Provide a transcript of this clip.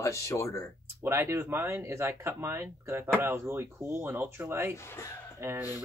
Shorter. What I did with mine is I cut mine because I thought I was really cool and ultralight, and